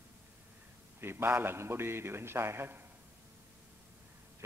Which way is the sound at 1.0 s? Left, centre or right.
Right.